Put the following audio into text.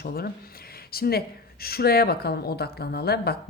Olurum. Şimdi şuraya bakalım, odaklanalım. Bak.